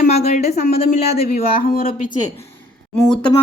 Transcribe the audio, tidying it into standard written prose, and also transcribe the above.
മകളുടെ സമ്മതമില്ലാതെ വിവാഹമുറപ്പിച്ച് മൂത്ത